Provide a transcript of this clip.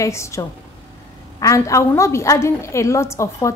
Texture. And I will not be adding a lot of water.